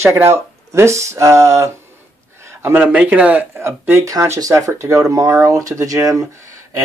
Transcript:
Check it out. This, I'm going to make it a big conscious effort to go tomorrow to the gym.